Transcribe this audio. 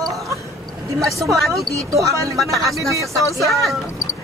Di masumagi dito ang mataas na sasakyan.